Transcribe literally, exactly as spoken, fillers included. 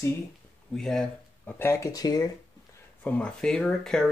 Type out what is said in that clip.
See, we have a package here from my favorite curry.